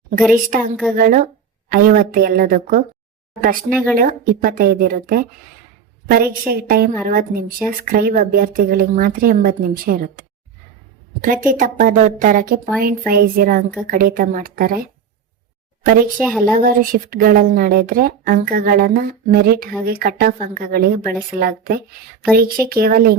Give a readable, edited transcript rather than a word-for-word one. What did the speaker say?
ಗರಿಷ್ಠ ಅಂಕಗಳು 50 ಎಲ್ಲದಕ್ಕೂ. ಪ್ರಶ್ನೆಗಳು 25 ಇರುತ್ತೆ. ಪರೀಕ್ಷೆಗೆ ಟೈಮ್ 60 ನಿಮಿಷ. ಸ್ಕ್ರೈಬ್ ಅಭ್ಯರ್ಥಿಗಳಿಗೆ ಮಾತ್ರ 80 ನಿಮಿಷ ಇರುತ್ತೆ. ಪ್ರತಿ ತಪ್ಪಾದ ಉತ್ತರಕ್ಕೆ 0.50 ಅಂಕ ಕಡಿತ ಮಾಡ್ತಾರೆ. ಪರೀಕ್ಷೆ ಹಲವಾರು ಶಿಫ್ಟ್ಗಳಲ್ಲಿ ನಡೆದ್ರೆ ಅಂಕಗಳನ್ನು ಮೆರಿಟ್ ಹಾಗೆ ಕಟ್ ಆಫ್ ಅಂಕಗಳಿಗೆ ಬಳಸಲಾಗುತ್ತೆ. ಪರೀಕ್ಷೆ ಕೇವಲ.